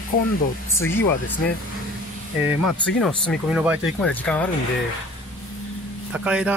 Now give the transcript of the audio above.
今度次はですね、まあ次の住み込みのバイト行くまで時間あるんで、高枝。